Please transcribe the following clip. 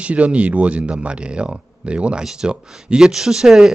실현이 이루어진단 말이에요. 네, 이건 아시죠? 이게 추세.